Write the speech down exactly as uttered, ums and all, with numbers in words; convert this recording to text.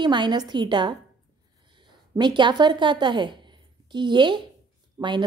Minus theta में क्या फ़र्क आता है कि ये माइनस।